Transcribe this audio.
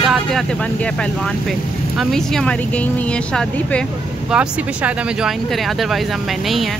आते आते बन गया पहलवान पे। अम्मी जी हमारी गई हुई हैं शादी पे, वापसी पे शायद हमें ज्वाइन करें, अदरवाइज़ हम मैं नहीं हैं।